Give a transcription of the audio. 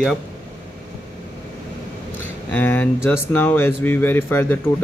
Up. And just now as we verified the total